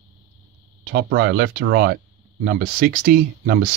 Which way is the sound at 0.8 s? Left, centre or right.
Right.